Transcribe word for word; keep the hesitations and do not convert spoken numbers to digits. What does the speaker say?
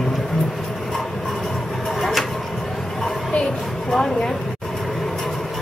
Hey, வாங்க.